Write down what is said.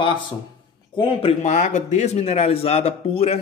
Façam. Comprem uma água desmineralizada pura.